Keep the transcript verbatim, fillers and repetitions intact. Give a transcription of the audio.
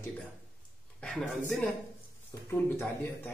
كده إحنا عندنا الطول بتاع الياقة.